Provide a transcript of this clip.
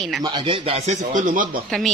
ده أساسي في كل مطبخ. تمام.